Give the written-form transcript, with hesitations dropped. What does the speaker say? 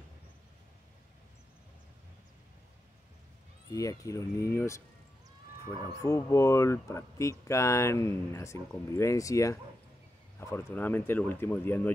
Y aquí los niños juegan fútbol, practican, hacen convivencia. Afortunadamente los últimos días no